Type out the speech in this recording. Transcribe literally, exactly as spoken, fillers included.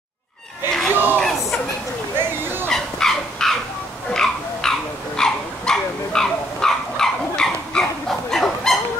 Hey yo! Hey yo!